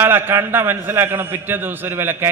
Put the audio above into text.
കണ്ട മനസ്സിലാക്കണം പിറ്റേ ദിവസം ഒരു വിലക്കാ.